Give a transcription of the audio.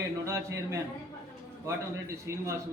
NUDA chairman Kotamreddy Srinivas.